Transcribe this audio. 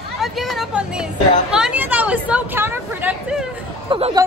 I've given up on these. Hania, that was so counterproductive.